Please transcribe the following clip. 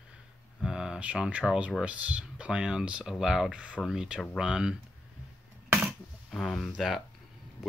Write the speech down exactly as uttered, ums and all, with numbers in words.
Uh, Sean Charlesworth's plans allowed for me to run um, that.